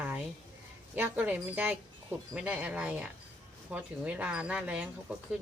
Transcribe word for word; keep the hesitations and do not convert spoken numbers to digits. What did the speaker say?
าย ย่าก็เลยไม่ได้ขุดไม่ได้อะไรอะ่ะ พอถึงเวลาหน้าแล้งเขาก็ขึ้น